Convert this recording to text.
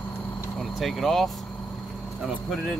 I'm gonna take it off. I'm gonna put it in.